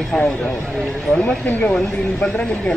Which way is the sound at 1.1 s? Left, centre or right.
Left.